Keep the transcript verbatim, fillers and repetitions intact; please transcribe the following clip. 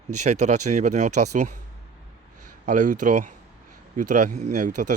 Dzisiaj to raczej nie będę miał czasu, ale jutro, jutro, nie, jutro też.